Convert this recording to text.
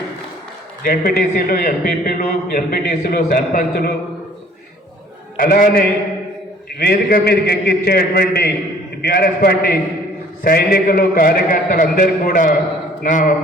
జడ్పీటీసీలు, ఎంపీపీలు, ఎంపీటీసీలు, సర్పంచులు, అలానే వేదిక మీదకి ఎక్కించేటువంటి బీఆర్ఎస్ పార్టీ సైనికులు, కార్యకర్తలు అందరికీ కూడా నా.